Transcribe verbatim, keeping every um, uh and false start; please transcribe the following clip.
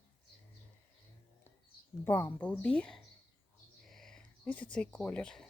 Бамблбі. Дивіться цей колір.